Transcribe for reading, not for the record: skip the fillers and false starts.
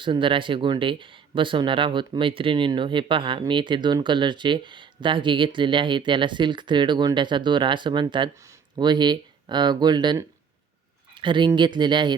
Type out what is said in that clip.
सुंदर असे गोंडे बसवणार आहोत. मैत्रिणींनो, हे पहा, मी इथे दोन कलरचे धागे घेतलेले आहेत. याला सिल्क थ्रेड गोंड्याचा दोरा असं म्हणतात व हे गोल्डन रिंग घेतलेले आहेत.